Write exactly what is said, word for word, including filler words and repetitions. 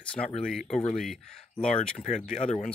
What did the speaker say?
It's not really overly large compared to the other ones.